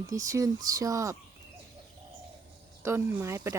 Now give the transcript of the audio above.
ที่ชื่นชอบ ต้นไม้ประดับ